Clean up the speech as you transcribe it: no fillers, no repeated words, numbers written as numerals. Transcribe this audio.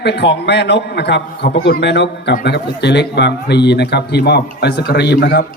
เป็นของแม่นกนะครับ ขอบพระคุณแม่นกกับนะครับเจเล็กบางพลีนะครับ ที่มอบไอศกรีมนะครับ